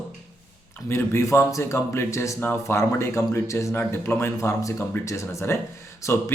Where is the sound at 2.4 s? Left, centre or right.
Left.